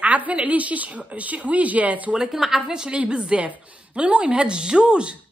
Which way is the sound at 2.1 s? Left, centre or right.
Centre.